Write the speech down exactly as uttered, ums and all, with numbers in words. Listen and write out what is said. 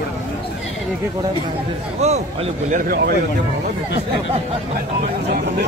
एक एकवटा। अहिले भुलेर फेरि अगाडि।